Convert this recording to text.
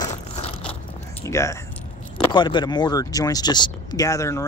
You got quite a bit of mortar joints just gathering around.